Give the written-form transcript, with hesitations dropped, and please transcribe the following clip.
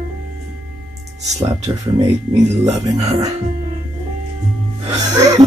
Slapped her for me loving her.